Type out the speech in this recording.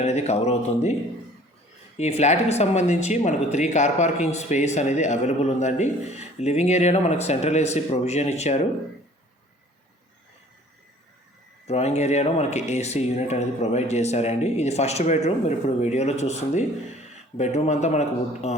అనేది కవర్ అవుతుంది. ఈ ఫ్లాట్కి సంబంధించి మనకు 3 car parking space అనేది అవైలబుల్ ఉందండి. లివింగ్ ఏరియాలో మనకు central AC provision ఇచ్చారు. డ్రాయింగ్ ఏరియాలో మనకి ఏసీ యూనిట్ అనేది ప్రొవైడ్ చేశారండి. ఇది ఫస్ట్ బెడ్రూమ్. మీరు ఇప్పుడు వీడియోలో చూస్తుంది. బెడ్రూమ్ అంతా మనకు.